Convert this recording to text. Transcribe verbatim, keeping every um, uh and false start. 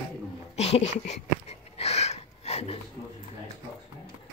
No more. So just close your icebox back.